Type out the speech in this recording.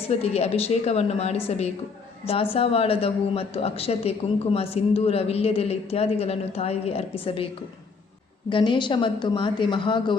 ಸರಸ್ವತಿಗೆ ಅಭಿಷೇಕವನ್ನು ಮಾಡಿಸಬೇಕು. ದಾಸವಾಳದ ಹೂ ಮತ್ತು ಅಕ್ಷತೆ, ಕುಂಕುಮ, ಸಿಂಧೂರ, ವೀಳ್ಯದೆಲೆ ಇತ್ಯಾದಿಗಳನ್ನು ತಾಯಿಗೆ ಅರ್ಪಿಸಬೇಕು. ಗಣೇಶ ಮತ್ತು ಮಾತೆ ಮಹಾಗೌರಿ.